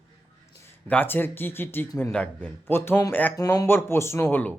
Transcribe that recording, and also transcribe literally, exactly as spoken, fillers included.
গাছের কি কি ট্রিটমেন্ট রাখবেন? প্রথম এক নম্বর প্রশ্ন হলো।